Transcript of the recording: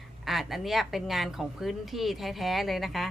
อันเนี้ยเป็นงานของพื้นที่แท้ๆเลยนะคะ